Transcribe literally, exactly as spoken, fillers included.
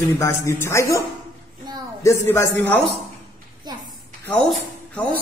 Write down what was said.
Sunny buy new tiger? No. Does Sunny buy new house? Yes. House? House?